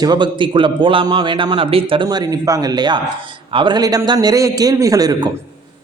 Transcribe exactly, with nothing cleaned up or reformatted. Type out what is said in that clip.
சிவபக்திக்குள்ளே போகலாமா வேண்டாமான்னு அப்படியே தடுமாறி நிற்பாங்க இல்லையா? அவர்களிடம்தான் நிறைய கேள்விகள் இருக்கும்.